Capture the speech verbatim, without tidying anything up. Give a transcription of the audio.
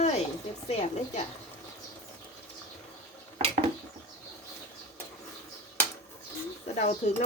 ยแซ่บๆเลยจ้ะ สะเดาถึง